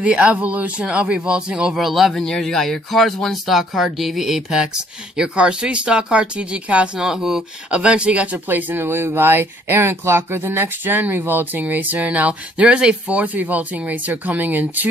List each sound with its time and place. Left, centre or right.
0.0 s speech: right
1.8 s speech: centre; by 7.1 s right
7.1 s speech: centre
7.7 s speech: right
8.5 s speech: right
12.2 s speech: right
13.2 s speech: right